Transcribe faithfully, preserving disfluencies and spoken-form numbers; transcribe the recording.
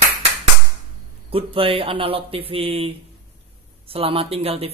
Goodbye analog T V. Selamat tinggal T V.